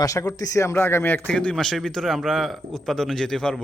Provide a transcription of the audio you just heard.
আশা করতেছি আমরা আগামী 1 থেকে 2 মাসের ভিতরে আমরা উৎপাদনে যেতে পারবো।